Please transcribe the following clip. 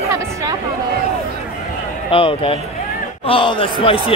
Have a strap on it. Oh, okay. Oh, the spicy.